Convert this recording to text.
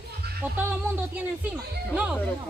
O todo el mundo tiene encima. No.